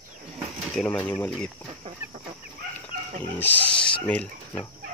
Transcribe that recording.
Ito naman yung maliit is male, no?